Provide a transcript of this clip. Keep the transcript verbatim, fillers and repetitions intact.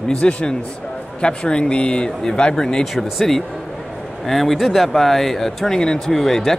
Musicians, capturing the, the vibrant nature of the city. And we did that by uh, turning it into a